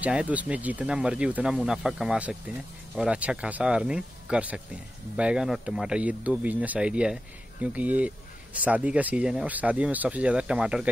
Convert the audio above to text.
चाहें तो उसमें जितना मर्जी उतना मुनाफा कमा सकते हैं और अच्छा खासा अर्निंग कर सकते हैं। बैगन और टमाटर ये दो बिजनेस आइडिया है, क्योंकि ये शादी का सीज़न है और शादी में सबसे ज़्यादा टमाटर का।